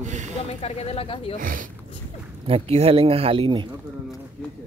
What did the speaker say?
Yo me encargué de la gaseosa. Aquí salen a jalines. No, pero no es aquí.